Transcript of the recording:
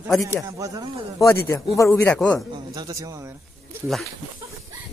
आदित्य, ओ आदित्य, उपर उभिरहेको। ल।